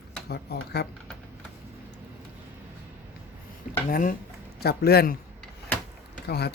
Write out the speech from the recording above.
ถอดออกครับ จากนั้นจับเลื่อน เข้าหา